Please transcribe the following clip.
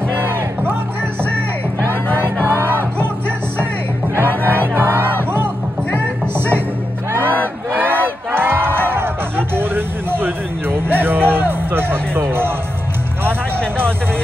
郭天信，郭天信，郭天信。感觉郭天信最近有比较在缠斗了。然后他选到了这个。